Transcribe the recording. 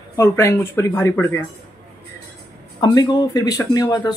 और प्रैंक मुझ पर ही भारी पड़ गया। अम्मी को फिर भी शक नहीं हुआ था।